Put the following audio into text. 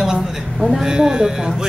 マナーモードか。